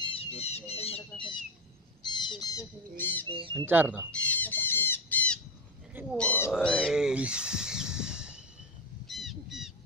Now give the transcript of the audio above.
Lancar toh. Woi.